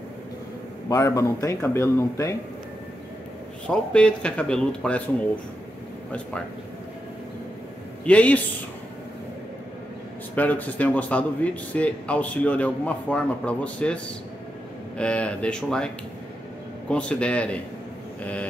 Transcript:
Barba não tem, cabelo não tem. Só o peito que é cabeludo, parece um ovo. Faz parte. E é isso. Espero que vocês tenham gostado do vídeo. Se auxiliou de alguma forma para vocês, deixa o like. Considere.